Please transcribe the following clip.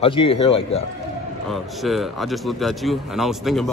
How'd you get your hair like that? Oh shit, I just looked at you and I was thinking about.